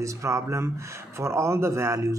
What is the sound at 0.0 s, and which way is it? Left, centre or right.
Speech, right.